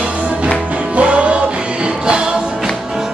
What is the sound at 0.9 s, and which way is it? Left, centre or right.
Music, right.